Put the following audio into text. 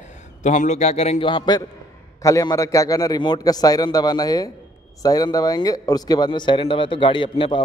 तो हम लोग क्या करेंगे, वहाँ पर खाली हमारा क्या करना है, रिमोट का सायरन दबाना है। सायरन दबाएंगे और उसके बाद में सायरन दबाए तो गाड़ी अपने आप।